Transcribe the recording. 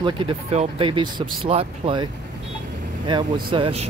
Looking to film maybe some slot play and was